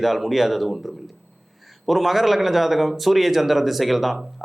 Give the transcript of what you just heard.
செய்தால் முடியாதது ஒன்றுமில்லை. ஒரு மகர லக்ன ஜாதகம் சூரிய சந்திர திசைகள் தான்.